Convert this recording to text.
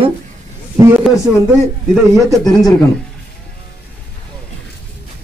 DS வந்து இதை இயக்க தெரிஞ்சிருக்கணும்.